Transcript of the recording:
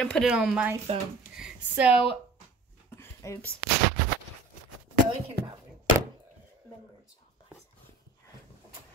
I put it on my phone. So, oops. No, I cannot remember. It's not.